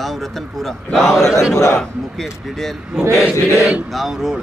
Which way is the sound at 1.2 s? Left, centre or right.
Left.